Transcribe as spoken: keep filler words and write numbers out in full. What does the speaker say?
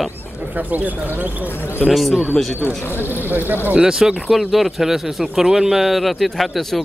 فماش سوق ما جيتوش؟ الأسواق الكل دورتها، القروان ما راتيت حتى سوق.